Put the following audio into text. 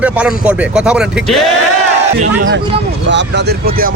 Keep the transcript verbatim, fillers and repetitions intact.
পালন করবে। কথা বলেন ঠিক? তো আপনাদের প্রতি।